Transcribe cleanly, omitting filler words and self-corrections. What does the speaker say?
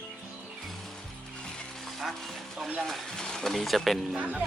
วันนี้จะเป็น